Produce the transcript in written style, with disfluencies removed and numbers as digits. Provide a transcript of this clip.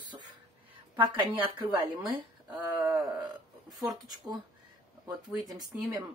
Пока не открывали мы форточку. Вот выйдем, снимем.